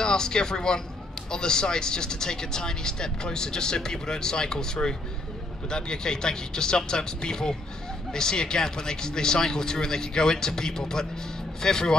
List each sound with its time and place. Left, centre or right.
0.0 s speech: centre